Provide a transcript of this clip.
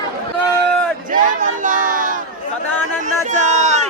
Jai Malhar. सदानंदाचा.